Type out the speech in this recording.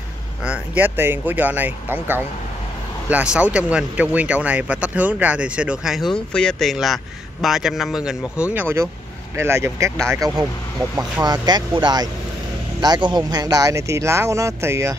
Giá tiền của giò này tổng cộng là 600.000 cho nguyên chậu này, và tách hướng ra thì sẽ được hai hướng với giá tiền là 350.000 một hướng nha cô chú. Đây là dòng cát đại cao hùng, một mặt hoa cát của đài. Đại cao hùng hàng đài này thì lá của nó thì